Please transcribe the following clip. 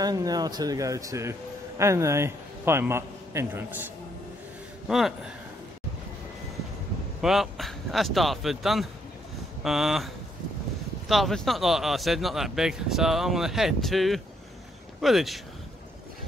And now to go to and a Primark entrance. Right. Well, that's Dartford done. Dartford's not, like I said, not that big, so I'm going to head to Woolwich.